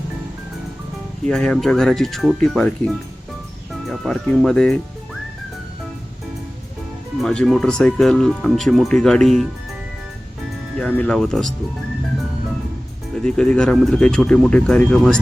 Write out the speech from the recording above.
ही आहे आमच्या घराची छोटी पार्किंग. या पार्किंगमध्ये माझी मोटरसायकल, आमची मोठी गाडी या आम्ही लावत असतो. कधी कधी घरामधील काही छोटे मोठे कार्यक्रम असतात.